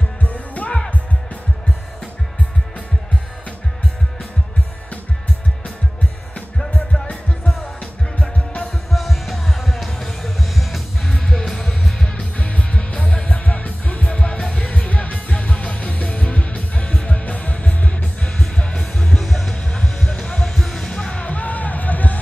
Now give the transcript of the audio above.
Memburu. Ternyata itu salah, ku takut masuk penjara. Katakanlah ku kepada dia yang membuatku cemburu, hancurkan damaiku. Ketika itu juga aku tetap bersumpah.